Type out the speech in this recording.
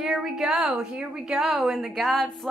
Here we go, in the God Flow.